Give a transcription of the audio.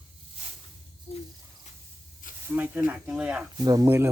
ทำไมเธอหนักจังเลยอ่ะ เริ่มมืดแล้ว